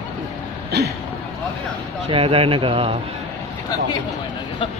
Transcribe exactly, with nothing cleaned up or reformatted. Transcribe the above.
现在在那个。